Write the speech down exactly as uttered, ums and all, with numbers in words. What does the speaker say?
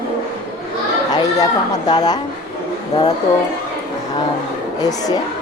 আর এই দেখো আমার দাদা, দাদা তো এসছে।